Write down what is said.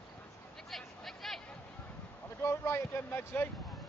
Have a go right again, Megsy.